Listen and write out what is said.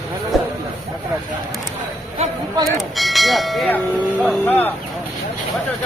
1, 2, 6.